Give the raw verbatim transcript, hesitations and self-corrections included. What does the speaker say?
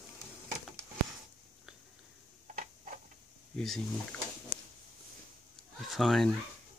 Using a fine